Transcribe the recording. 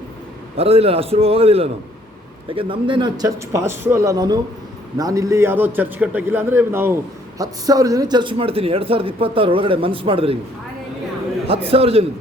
ಬರೋದಿಲ್ಲ, ಅಷ್ಟು ಹೋಗೋದಿಲ್ಲ ನಾವು. ಯಾಕೆ ನಮ್ಮದೇ ನಾವು ಚರ್ಚ್ ಪಾಸ್ಟ್ರು ಅಲ್ಲ ನಾನು. ನಾನಿಲ್ಲಿ ಯಾವುದೋ ಚರ್ಚ್ ಕಟ್ಟೋಕ್ಕಿಲ್ಲ ಅಂದರೆ ನಾವು 10,000 ಜನ ಚರ್ಚ್ ಮಾಡ್ತೀನಿ 2026 ಒಳಗಡೆ ಮನಸ್ಸು ಮಾಡಿದ್ರೆ ನೀವು 10,000 ಜನ.